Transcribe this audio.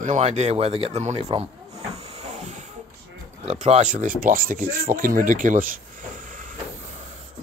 No idea where they get the money from. But the price of this plastic, it's fucking ridiculous.